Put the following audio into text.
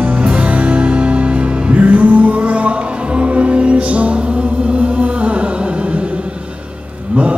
You were always on my mind.